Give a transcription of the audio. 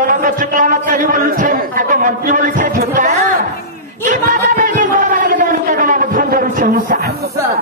ଚକଲାନ ଚାଲି ବୋଲୁଛେ, ଆଗ ମନ୍ତ୍ରୀ ବୋଲୁଛେ ଝୁଟା। ଇ ବାବା ବିଲ୍ଡିଂ ବନବା ଲାଗି ଦେଲୁ କେ ମାମୁ ଧୁମ ଧରୁଛେ ମୂଷା।